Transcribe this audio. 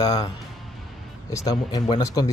Está en buenas condiciones.